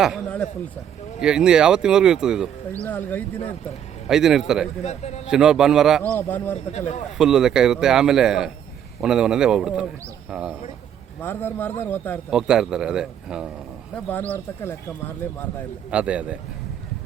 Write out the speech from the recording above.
ನಾಳೆ full sir. ಇನ್ನು ಯಾವತ್ತಿನವರೆಗೂ ಇರ್ತದೆ ಇದು? ಇಲ್ಲ, ಅಲ್ಲಿಗೆ 5 ದಿನ ಇರ್ತಾರೆ. 5 ದಿನ ಇರ್ತಾರೆ. ಶನಿವಾರ, ಭಾನುವಾರ. ಹಾಂ, ಭಾನುವಾರ ತನಕ ಲೆಕ್ಕ. ಫುಲ್ ಲೆಕ್ಕ ಇರುತ್ತೆ. ಆಮೇಲೆ ಒಂದೊಂದೇ ಒಂದೊಂದೇ ಹೋಗ್ಬಿಡ್ತಾರೆ. ಹಾಂ. ಮಾರ್ದಾರ್ ಮಾರ್ದಾರ್ ಹೋಗ್ತಾ ಇರ್ತಾರೆ. ಹೋಗ್ತಾ ಇರ್ತಾರೆ, ಅದೇ. ಹಾಂ. ಅದೇ ಭಾನುವಾರ ತನಕ ಲೆಕ್ಕ, ಮಾರ್ಲಿ ಮಾರ್ದಾ ಇಲ್ಲ. ಅದೇ ಅದೇ.